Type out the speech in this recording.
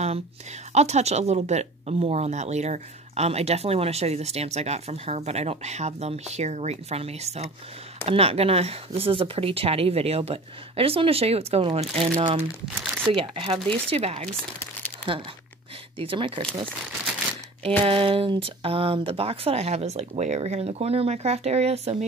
I'll touch a little bit more on that later. I definitely want to show you the stamps I got from her, but I don't have them here right in front of me, so I'm not gonna, this is a pretty chatty video, but I just want to show you what's going on. And so yeah, I have these two bags. These are my Christmas. And the box that I have is like way over here in the corner of my craft area, so maybe